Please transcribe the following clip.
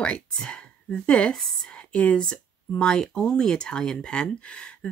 All right, this is my only Italian pen.